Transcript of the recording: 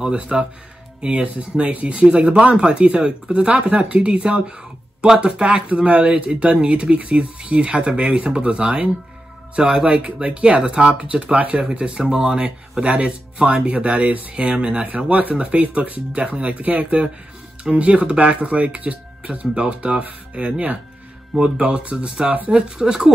All this stuff. And he has this nice, he's like the bottom part detailed, but the top is not too detailed. But the fact of the matter is, it doesn't need to be because he has a very simple design. So I like yeah, the top is just black shirt with this symbol on it, but that is fine because that is him and that kind of works. And the face looks definitely like the character. And here's what the back looks like, just some belt stuff, and yeah, more belts of the stuff. And it's cool.